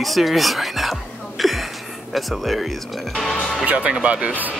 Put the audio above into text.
You serious right now? That's hilarious, man. What you all think about this?